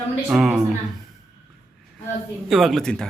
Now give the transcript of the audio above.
ಇವಾಗಲೂ ತಿಂತಾ.